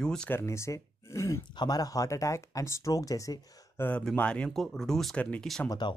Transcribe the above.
Use करने से हमारा heart attack and stroke जैसे बीमारियों को रिड्यूस करने की क्षमता।